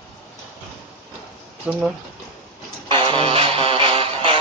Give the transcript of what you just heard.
Değil mi? Aynen.